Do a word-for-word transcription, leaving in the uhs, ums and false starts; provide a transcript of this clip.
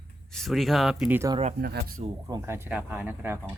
สวัสดีครับยินดีต้อนรับนะครับสู่โครงการชฎาภานะครับของ